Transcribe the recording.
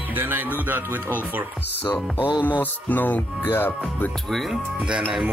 Then I do that with all four. So almost no gap between. Then I